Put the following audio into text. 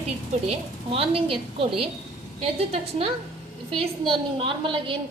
ಇಟ್ಬಿಡಿ, morning ಎತ್ಕೊಳ್ಳಿ. ಎದ್ದ ತಕ್ಷಣ ಫೇಸ್ನ ನೀವು ನಾರ್ಮಲಾಗಿ ಏನು.